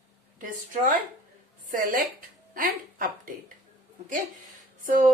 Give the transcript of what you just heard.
Destroy, select and update. Okay. So